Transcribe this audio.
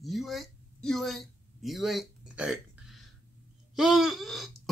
You ain't, hey.